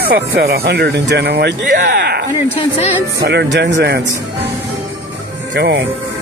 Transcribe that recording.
I thought 110. I'm like, yeah! 110 cents. 110 cents. Come on.